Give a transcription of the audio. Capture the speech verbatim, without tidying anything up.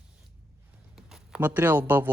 Матеріал бавовна.